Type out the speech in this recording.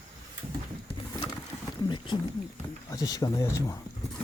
맥주는 아저씨가 넣어야지 뭐.